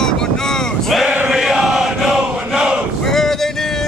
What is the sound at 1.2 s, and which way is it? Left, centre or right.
Chant, centre.